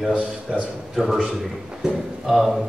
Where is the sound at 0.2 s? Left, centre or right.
Centre.